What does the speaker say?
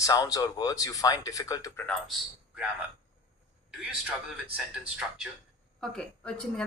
Sounds or words you find difficult to pronounce. Grammar. Do you struggle with sentence structure? Okay, వచ్చింది కదా.